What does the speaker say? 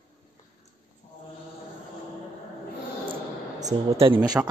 走，我带你们上。